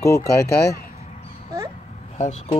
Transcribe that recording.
School, Kai Kai? How's school?